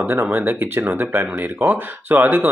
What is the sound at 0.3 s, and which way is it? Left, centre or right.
Speech, right.